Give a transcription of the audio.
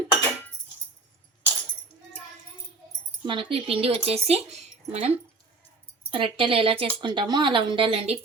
మనకు ఈ పిండి వచ్చేసి మనం రొట్టెలు ఎలా చేసుకుంటామో అలా ఉండాలండి.